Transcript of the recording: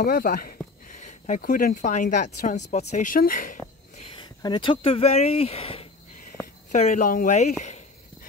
However, I couldn't find that transportation, and it took the very, very long way.